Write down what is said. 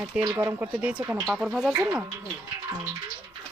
তেল গরম করতে দিয়েছো কেন? পাঁপড় ভাজার জন্য?